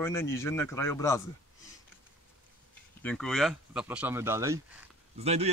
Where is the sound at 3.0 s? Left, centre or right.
Centre.